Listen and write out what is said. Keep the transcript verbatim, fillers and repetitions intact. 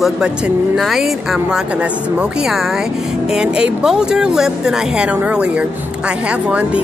Look, but tonight I'm rocking a smoky eye and a bolder lip than I had on earlier. I have on the